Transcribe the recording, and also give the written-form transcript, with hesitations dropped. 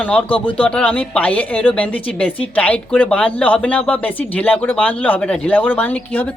নর কবুতরটার আমি পায়ে এরো বেঁধেছি, বেশি টাইট করে বাঁধলে হবে না বা বেশি ঢিলা করে বাঁধলে হবে না। ঢিলা করে বাঁধলে কী হবে?